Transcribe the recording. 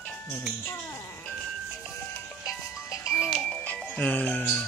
เออ